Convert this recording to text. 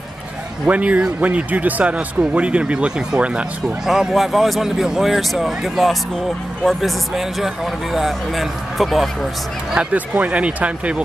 When you do decide on a school, what are you going to be looking for in that school? Well, I've always wanted to be a lawyer, so good law school or business manager. I want to be that, and then football, of course. At this point, any timetable